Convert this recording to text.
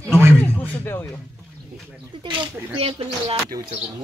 Nu mai bine. Cu Subeu eu. Du-te, mă, cu el până la.